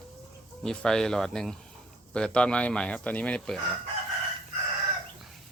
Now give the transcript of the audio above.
มีไฟหลอดหนึ่งเปิดตอนมาใหม่ๆครับ ตอนนี้ไม่ได้เปิดแล้ว